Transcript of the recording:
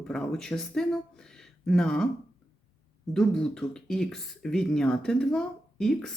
Праву частину на добуток х відняти 2, х.